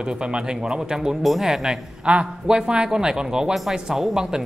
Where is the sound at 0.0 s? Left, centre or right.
Centre.